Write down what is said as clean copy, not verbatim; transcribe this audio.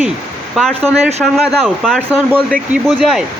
পার্সনের সংজ্ঞা দাও। পার্সন বলতে কি বোঝায়?